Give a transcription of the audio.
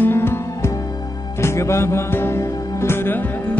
ဒီကဘာမှာလူတော့သူ။